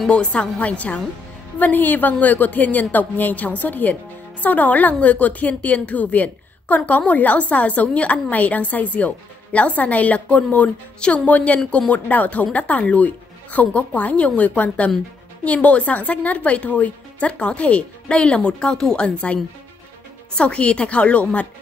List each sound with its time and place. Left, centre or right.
0.1 s a woman's voice: left